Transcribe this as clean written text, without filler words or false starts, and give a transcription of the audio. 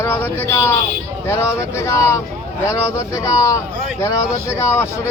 13,000 টাকা, 13,000 টাকা, 13,000 টাকা, 13,000 টাকা, 500।